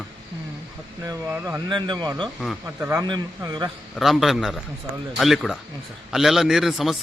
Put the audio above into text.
10ನೇ ward, 12ನೇ ward ಮತ್ತು ರಾಮನಗರ. ರಾಮರಾಮ್ ನಗರ. ಹ್ಞೂ sir, ಅಲ್ಲೇ. ಅಲ್ಲಿ ಕೂಡ? ಹ್ಞೂ ಸರ್. ಅಲ್ಲೆಲ್ಲ ನೀರಿನ ಸಮಸ್ಯೆ.